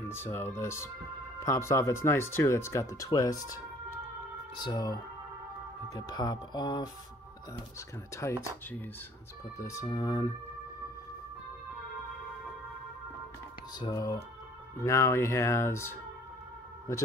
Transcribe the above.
And so this pops off. It's nice too, it's got the twist. So it could pop off. It's kind of tight. Jeez, let's put this on. So now he has, which